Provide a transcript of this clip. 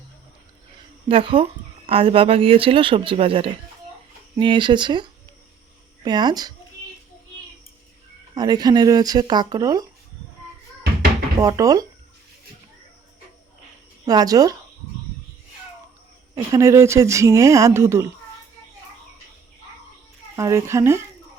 দেখো, আজ বাবা গিয়েছিল সবজি বাজারে, নিয়ে এসেছে পেঁয়াজ, আর এখানে রয়েছে কাঁকরোল, পটল, গাজর, এখানে রয়েছে ঝিঙে আর ধুদুল, আর এখানে।